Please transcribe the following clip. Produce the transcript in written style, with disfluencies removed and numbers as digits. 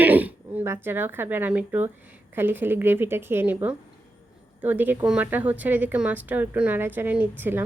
বাচ্চারাও খাবে আর আমি একটু খালি খালি গ্রেভিটা খেয়ে নিব। তো ওদিকে কোরমাটা হচ্ছে আর এদিকে মাছটাও একটু নাড়াচাড়া নিচ্ছিলাম।